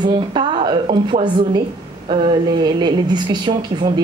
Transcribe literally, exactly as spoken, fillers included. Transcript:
Vont pas euh, empoisonner euh, les, les, les discussions qui vont.